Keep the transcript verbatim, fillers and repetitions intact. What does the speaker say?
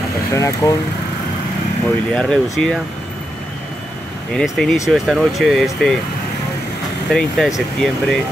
La persona con movilidad reducida en este inicio de esta noche de este treinta de septiembre.